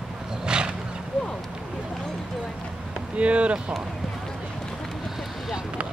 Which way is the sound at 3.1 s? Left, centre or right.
Right.